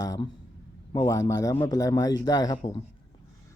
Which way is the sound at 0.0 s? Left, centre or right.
Centre.